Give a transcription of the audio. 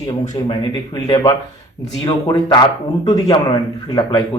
এবং সেই ম্যাগনেটিক ফিল্ডে আবার জিরো করে তার উল্টো দিকে আমরা magnetic field apply করছি।